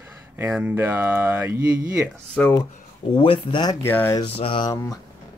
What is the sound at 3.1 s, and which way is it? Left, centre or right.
Speech, left.